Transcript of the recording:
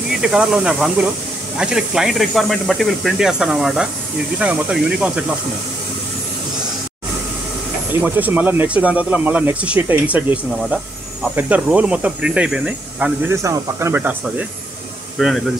Neat కలర్లో ఉన్న రంగులు. Actually client requirement బట్టి వీళ్ళు ప్రింట్ చేస్తారనమాట. ఇది చూసినా మొత్తం యూనికార్న్స్ ఎట్లా వస్తున్నాయి. ఇది వచ్చేసి మళ్ళీ నెక్స్ట్ దాని తర్వాత మళ్ళీ next sheet insert చేసింది అనమాట. ఆ పెద్ద రోల్ మొత్తం ప్రింట్ అయిపోయింది. దాన్ని తీసేసి ఆమె పక్కన పెట్టేస్తుంది. చూడండి ఎట్లా.